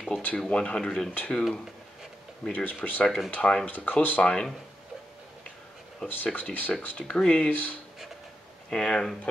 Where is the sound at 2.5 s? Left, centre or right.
Left.